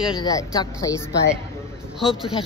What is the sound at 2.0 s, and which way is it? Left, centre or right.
Speech, centre.